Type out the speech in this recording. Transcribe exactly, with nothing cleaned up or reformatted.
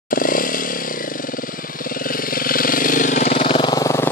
(no speech)